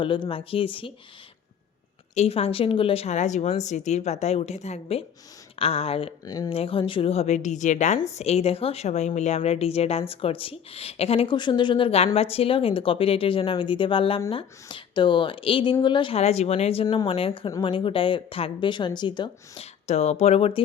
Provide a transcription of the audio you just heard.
হলুদ মাখিয়েছি। এই ফাংশনগুলো সারা জীবন স্মৃতির পাতায় উঠে থাকবে। আর এখন শুরু হবে ডিজে ডান্স। এই দেখো সবাই মিলে আমরা ডিজে ডান্স করছি। এখানে খুব সুন্দর সুন্দর গান বাজছিল, কিন্তু কপিরাইটের জন্য আমি দিতে পারলাম না। তো এই দিনগুলো সারা জীবনের জন্য মণিকোঠায় থাকবে সঞ্চিত। তো পরবর্তী।